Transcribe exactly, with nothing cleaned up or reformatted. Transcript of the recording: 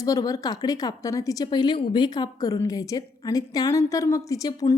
बरोबर काकडी कापताना तिचे पहिले उभे काप करून घ्यायचेत आणि त्यानंतर मग तिचे पुन्हा.